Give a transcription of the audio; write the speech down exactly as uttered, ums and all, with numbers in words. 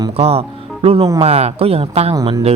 ก็รูดลงมาก็ยังตั้งเหมือนเดิม